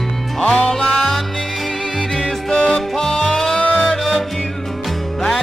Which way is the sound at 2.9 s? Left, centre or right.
Centre.